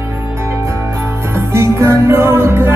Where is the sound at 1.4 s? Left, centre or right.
Right.